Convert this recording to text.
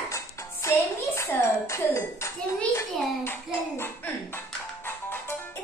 Semicircle. Semicircle.